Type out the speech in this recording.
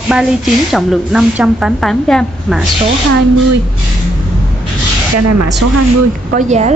3 ly 9, trọng lượng 588g, mã số 20. Cây này mã số 20 có giá.